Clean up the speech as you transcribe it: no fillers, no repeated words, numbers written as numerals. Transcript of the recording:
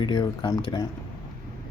Video காமிக்கிறேன்.